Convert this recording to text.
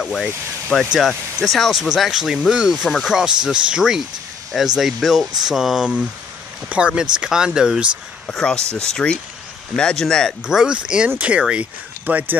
Way. But this house was actually moved from across the street as they built some apartments, condos across the street. Imagine that. Growth in Cary. But